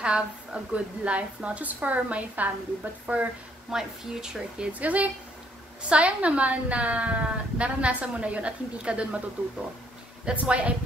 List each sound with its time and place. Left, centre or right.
0.0 s speech: right
3.7 s speech: centre
4.7 s speech: right
10.3 s speech: right